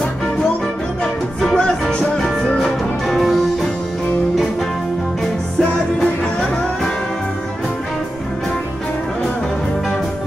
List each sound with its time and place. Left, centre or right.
1.6 s music: centre
2.8 s music: centre
5.6 s music: centre